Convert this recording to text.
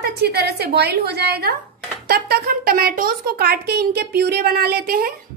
अच्छी तरह से बॉईल हो जाएगा। तब तक हम टमाटोज को काट के इनके प्यूरे बना लेते हैं।